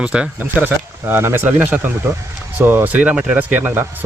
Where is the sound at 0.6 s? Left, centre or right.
Right.